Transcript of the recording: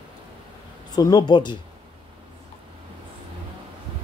So nobody.